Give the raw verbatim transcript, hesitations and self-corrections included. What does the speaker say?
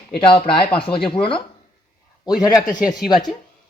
এটাও প্রায় পাঁচশো বছর পুরনো। ওই ধারে একটা শিব আছে।